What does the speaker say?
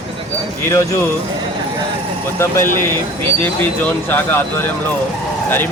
ఈరోజు Kothapalli BJP zone శాఖ ఆధ్వర్యంలో.